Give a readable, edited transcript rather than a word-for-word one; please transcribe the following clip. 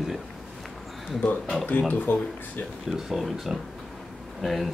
Is it? About 3 to 4 weeks, yeah. 3 to 4 weeks, huh? And